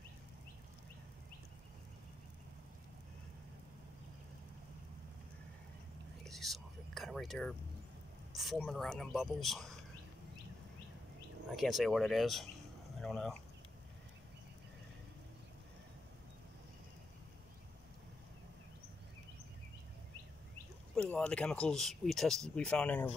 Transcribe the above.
You can see some of it kind of right there forming around them bubbles. I can't say what it is. I don't know. But a lot of the chemicals we tested, we found in here.